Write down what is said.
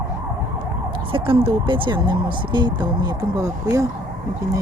색감도 빼지 않는 모습이 너무 예쁜 것 같고요. 여기는.